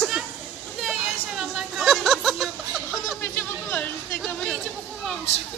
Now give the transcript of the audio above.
Ulan Yaşar, Allah kahretmesin, yok. Onun Facebook'u var, Instagram'ı yok. Facebook'um varmış.